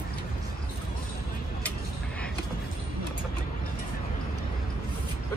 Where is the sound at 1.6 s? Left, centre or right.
Centre.